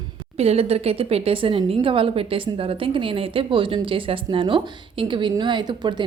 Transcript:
పిల్లలిద్దరికైతే పెట్టేశానండి. ఇంకా వాళ్ళు పెట్టేసిన తర్వాత ఇంక నేనైతే భోజనం చేసేస్తున్నాను. ఇంక విన్ను అయితే ఇప్పుడు.